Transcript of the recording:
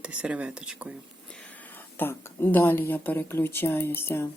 Серветочкою. Так, далі я переключаюся.